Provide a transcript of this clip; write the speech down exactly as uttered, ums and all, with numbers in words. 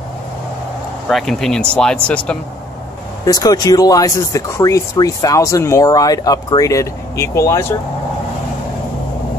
Rack and pinion slide system. This coach utilizes the Cree three thousand MORryde upgraded equalizer.